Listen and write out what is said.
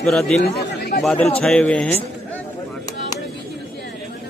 पूरा दिन बादल छाए हुए हैं।